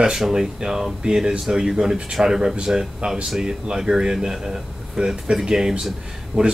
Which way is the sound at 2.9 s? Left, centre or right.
Right.